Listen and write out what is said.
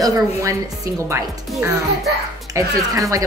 Over one single bite. And so it's kind of like a